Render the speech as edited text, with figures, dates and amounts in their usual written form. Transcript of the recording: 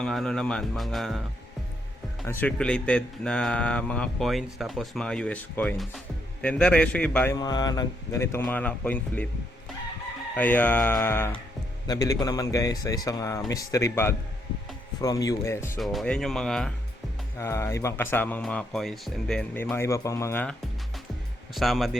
Ano naman, mga uncirculated na mga coins, tapos mga US coins. Then the rest, yung iba, yung mga ganitong mga na coin flip. Kaya nabili ko naman, guys, sa isang mystery bag from US. So ayan yung mga ibang kasamang mga coins, and then may mga iba pang mga kasama din.